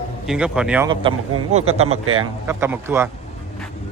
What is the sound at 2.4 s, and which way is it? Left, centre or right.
Speech, centre.